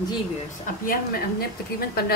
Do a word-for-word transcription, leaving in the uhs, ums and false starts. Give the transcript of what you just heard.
जी viewers, अब ये हम हमने तकरीबन पंद्रह।